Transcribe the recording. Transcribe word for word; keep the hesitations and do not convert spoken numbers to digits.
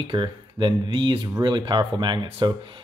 Weaker than these really powerful magnets. So